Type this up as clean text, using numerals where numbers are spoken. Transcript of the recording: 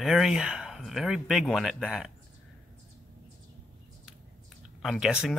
Very, very big one at that. I'm guessing